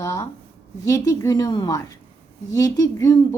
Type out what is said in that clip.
7 günüm var. 7 gün.